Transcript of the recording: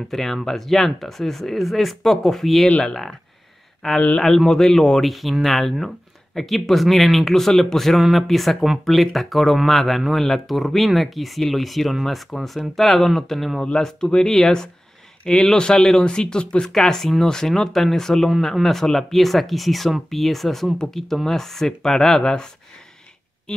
Entre ambas llantas. Es poco fiel al modelo original, ¿no? Aquí pues miren, incluso le pusieron una pieza completa cromada, ¿no? En la turbina. Aquí sí lo hicieron más concentrado, no tenemos las tuberías. Los aleroncitos pues casi no se notan, es solo una sola pieza. Aquí sí son piezas un poquito más separadas.